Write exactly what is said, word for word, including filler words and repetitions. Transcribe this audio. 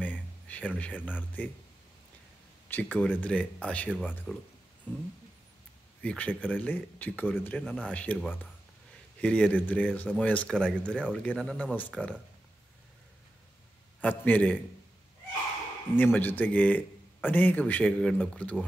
ಶರಣು ಶರಣಾರ್ಥಿ. ಚಿಕ್ಕವರಿದ್ದರೆ ಆಶೀರ್ವಾದಗಳು, ವೀಕ್ಷಕರಲ್ಲಿ ಚಿಕ್ಕವರಿದ್ದರೆ ನನ್ನ ಆಶೀರ್ವಾದ, ಹಿರಿಯರಿದ್ದರೆ ಸಮವಯಸ್ಕರಾಗಿದ್ದರೆ ಅವರಿಗೆ ನನ್ನ ನಮಸ್ಕಾರ. ಆತ್ಮೀಯರೇ, ನಿಮ್ಮ ಜೊತೆಗೆ ಅನೇಕ ವಿಷಯಗಳನ್ನು ಕುರಿತು.